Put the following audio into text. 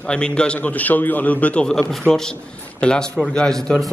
I mean, guys, I'm going to show you a little bit of the upper floors. The last floor, guys, the third floor.